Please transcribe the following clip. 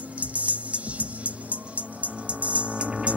(no speech)